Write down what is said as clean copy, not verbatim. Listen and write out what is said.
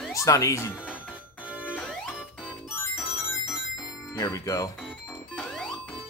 It's not easy. Here we go.